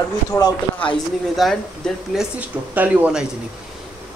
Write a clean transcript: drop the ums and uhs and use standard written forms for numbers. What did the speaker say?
भी थोड़ा उतना हाइजीनिक नहीं था and that place is totally unhygienic.